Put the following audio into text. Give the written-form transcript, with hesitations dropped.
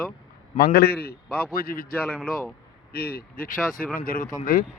మంగళగిరి బాపూజీ విద్యాలయంలో ఈ దీక్షా శిబిరం జరుగుతుంది.